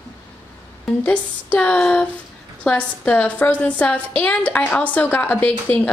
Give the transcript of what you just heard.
And this stuff, plus the frozen stuff, and I also got a big thing